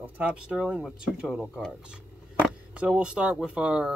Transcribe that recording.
of Topps Sterling with 2 total cards. So we'll start with our